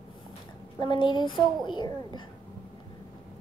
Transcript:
Lemonade is so weird.